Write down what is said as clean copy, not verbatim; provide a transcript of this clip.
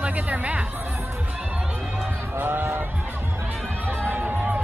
Look at their masks.